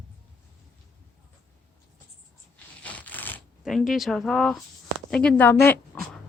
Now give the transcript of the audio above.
당기셔서 당긴 다음에.